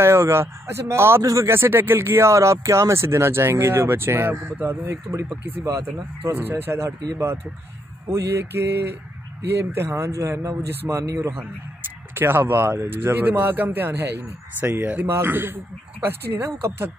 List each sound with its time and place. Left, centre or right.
0.0 s speech: right
5.1 s speech: right
6.3 s speech: right
8.1 s speech: right
12.1 s speech: right
14.6 s speech: right
15.0 s speech: right